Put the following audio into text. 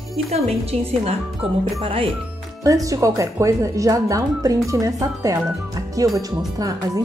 E também te ensinar como preparar ele. Antes de qualquer coisa, já dá um print nessa tela. Aqui eu vou te mostrar as